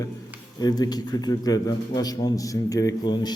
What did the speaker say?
Evdeki kötülüklerden ulaşmanız için gerekli olan